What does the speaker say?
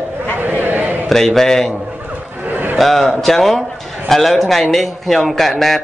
ព្រៃវែង។ អញ្ចឹងឥឡូវថ្ងៃនេះខ្ញុំកណា។